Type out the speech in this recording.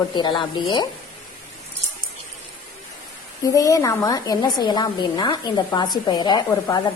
கொட்டிடலாம் அப்படியே. இதையே நாம என்ன செய்யலாம் அப்படின்னா, இந்த பாசிப்பயிரை ஒரு பாத்திரத்தில்.